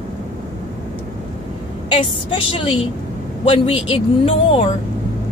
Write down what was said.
Especially when we ignore